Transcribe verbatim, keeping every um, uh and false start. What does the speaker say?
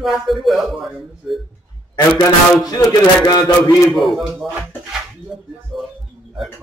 Churrasco ali, o Elton. É o canal Sinuquinha do Recanto ao vivo.